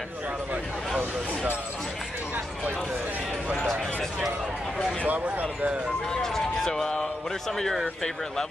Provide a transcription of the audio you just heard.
A lot of like the pogo stuff, play things like that. So I work out of there. So what are some of your favorite levels?